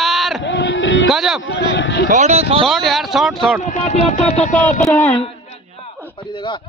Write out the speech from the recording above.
यार गजब शॉट यार, शॉट शॉट।